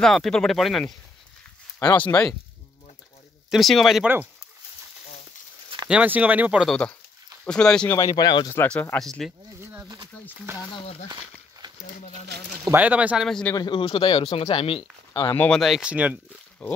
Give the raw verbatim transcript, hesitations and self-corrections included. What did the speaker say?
त पेपरबाट पढेन नि होइन अश्विन भाइ? तिमी सिंहबाहिनी पढ्यौ? यहाँ माथि सिंहबाहिनी पो पढ्यौ त उता उसको दाइले सिंहबाहिनी पढायो जस्तो लाग्छ आशिषले। भाइले तपाईँ सानैमा चिनेको नि, उसको दाइहरूसँग चाहिँ हामी मभन्दा एक सिनियर हो।